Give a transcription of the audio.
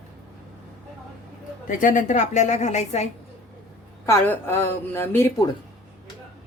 त्याच्यानंतर आपल्याला घालायचं आहे काळं मिरपूड.